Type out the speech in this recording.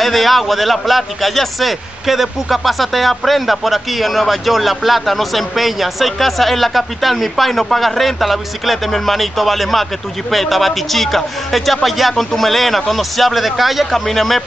Es de agua, de la plática, ya sé que de puca pásate a prenda. Por aquí en Nueva York la plata no se empeña. Seis casas en la capital, mi pai no paga renta. La bicicleta de mi hermanito vale más que tu jipeta, batichica. Echa pa' allá con tu melena, cuando se hable de calle, camíneme.